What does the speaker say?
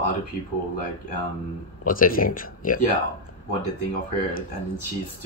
Other people like What they think. Yeah. Yeah, what they think of her, and then she's.